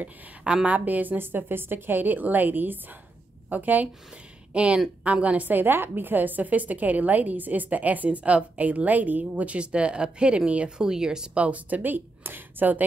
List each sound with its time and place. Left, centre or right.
0.4 s a woman's voice: centre
0.7 s a woman's voice: right
4.5 s a woman's voice: right
5.5 s a woman's voice: right
9.6 s speech: right
10.8 s speech: centre
11.3 s a woman's voice: right
11.8 s speech: right